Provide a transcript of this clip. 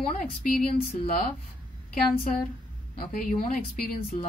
Want to experience love, Cancer, okay? You want to experience love.